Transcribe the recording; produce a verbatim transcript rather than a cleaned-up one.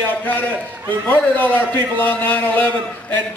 Al Qaeda, who murdered all our people on nine eleven and